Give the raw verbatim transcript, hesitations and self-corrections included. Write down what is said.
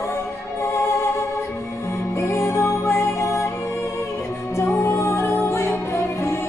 Nightmare. Either way, I don't wanna wake up.